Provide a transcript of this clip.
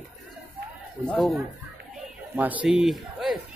Untung masih.